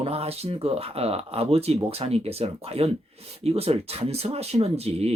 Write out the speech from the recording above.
온화하신 그 아버지 목사님께서는 과연 이것을 찬성하시는지.